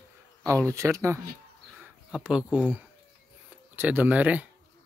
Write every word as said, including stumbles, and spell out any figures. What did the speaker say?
Au lucernă, apă cu oțet de mere.